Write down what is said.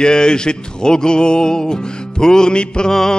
Piège est trop gros pour m'y prendre.